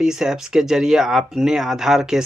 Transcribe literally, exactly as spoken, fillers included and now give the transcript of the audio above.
इस ऐप्स के जरिए अपने आधार के।